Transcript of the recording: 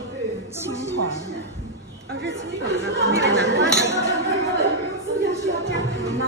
青团。啊，这是青团啊，我以为南瓜。